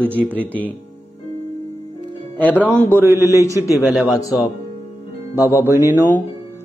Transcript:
तुजी प्रिती. एब्रावांक बरयलेले चिटी वेले वाचप. बाबा भयणीनो.